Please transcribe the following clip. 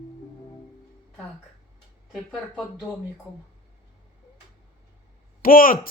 Так. Тепер під домиком. Под!